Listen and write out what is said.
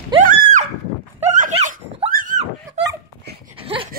Ah! Oh my God! Oh my God!